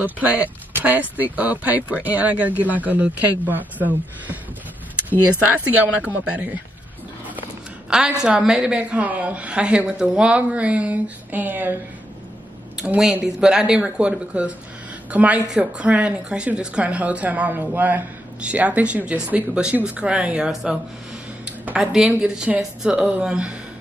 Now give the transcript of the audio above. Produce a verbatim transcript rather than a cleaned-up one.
Pla plastic uh, paper, and I gotta get like a little cake box. So yeah, so I see y'all when I come up out of here. All right, y'all, made it back home. I had went to Walgreens and Wendy's, but I didn't record it because Kamaya kept crying and crying. She was just crying the whole time. I don't know why. She, I think she was just sleepy, but she was crying, y'all. So I didn't get a chance to um.